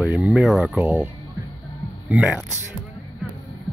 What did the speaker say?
Miracle Mets.